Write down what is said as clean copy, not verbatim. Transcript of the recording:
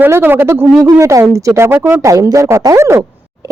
বলে তোমাকে তো ঘুমিয়ে ঘুমিয়ে টাইম দিচ্ছে, এটা আবার কোনো টাইম দেওয়ার কথা হলো?